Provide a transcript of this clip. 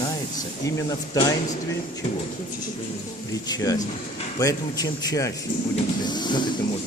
Именно в таинстве чего? Причастия. Поэтому чем чаще будем, как это можно?